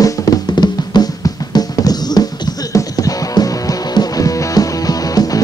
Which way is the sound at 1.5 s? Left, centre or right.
Left.